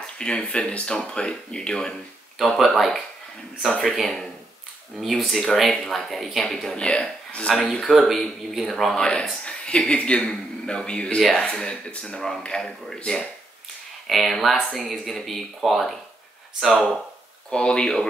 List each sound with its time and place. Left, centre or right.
0.0 s speech: centre
2.3 s speech: centre
6.8 s speech: left
7.4 s speech: centre
8.9 s speech: centre
14.0 s speech: centre
17.5 s speech: centre